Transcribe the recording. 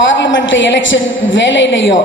Parliament election வேலையிலையோ.